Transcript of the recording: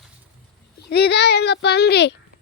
இதுதான் எங்கள் பங்கு.